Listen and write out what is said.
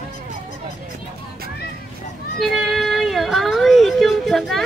ยายนายเอ้ย จุ่งสำรา